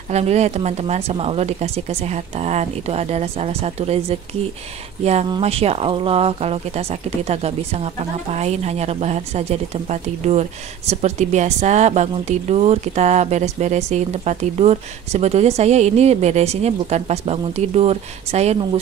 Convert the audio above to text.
Alhamdulillah ya teman-teman, sama Allah dikasih kesehatan. Itu adalah salah satu rezeki yang Masya Allah. Kalau kita sakit kita gak bisa ngapa-ngapain, hanya rebahan saja di tempat tidur. Seperti biasa bangun tidur kita beres-beresin tempat tidur. Sebetulnya saya ini beresinnya bukan pas bangun tidur, saya nunggu.